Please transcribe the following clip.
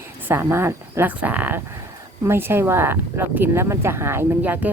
สามารถรักษา ไม่ใช่ว่าเรากินแล้วมันจะหายมันยาแก้